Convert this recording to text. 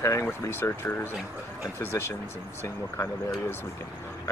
Pairing with researchers and physicians and seeing what kind of areas we can.